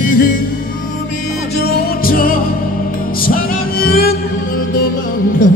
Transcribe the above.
지금이 좋죠. 사랑은 널 도망가.